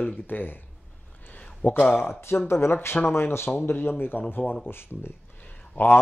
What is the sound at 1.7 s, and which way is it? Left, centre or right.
Speech, left.